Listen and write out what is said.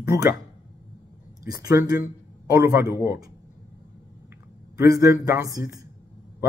Buga is trending all over the world. President danced it.